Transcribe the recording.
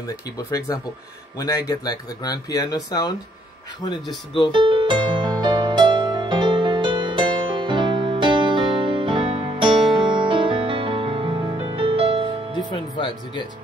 The keyboard. For example, when I get like the grand piano sound, I want to just go. Different vibes you get.